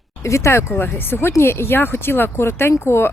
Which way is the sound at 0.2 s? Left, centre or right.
Left.